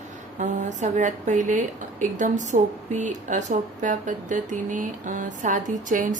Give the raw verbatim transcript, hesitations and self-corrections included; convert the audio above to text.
सगळ्यात पहिले एकदम सोपी सोप्या पद्धतीने साधी चेन.